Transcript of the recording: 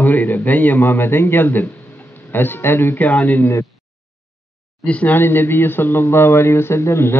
Hureyre, ben Yemame'den geldim. Es'elüke anin Nebi sallallahu aleyhi ve sellem.